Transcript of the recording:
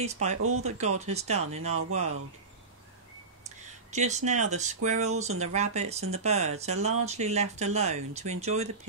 By all that God has done in our world. Just now the squirrels and the rabbits and the birds are largely left alone to enjoy the